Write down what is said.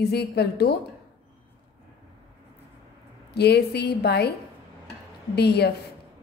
Is equal to AC by DF.